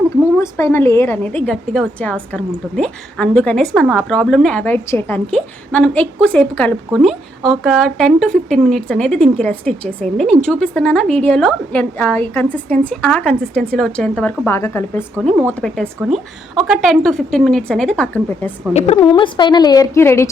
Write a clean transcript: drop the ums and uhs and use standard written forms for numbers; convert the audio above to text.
మనకి మోమోస్ పైన లేయర్ అనేది గట్టిగా వచ్చే ఆస్కారం ఉంటుంది. అందుకనేసి మనం ఆ ప్రాబ్లమ్ని అవాయిడ్ చేయడానికి మనం ఎక్కువసేపు కలుపుకొని ఒక 10 to 15 minutes అనేది దీనికి రెస్ట్ ఇచ్చేసేయండి. నేను చూపిస్తున్నాను వీడియోలో కన్సిస్టెన్సీ, ఆ కన్సిస్టెన్సీలో వచ్చేంత వరకు బాగా కలిపేసుకొని మూత పెట్టేసుకొని ఒక 10 to 15 minutes అనేది పక్కన పెట్టేసుకోండి. ఇప్పుడు మోమోస్ పైన లేయర్కి రెడీ.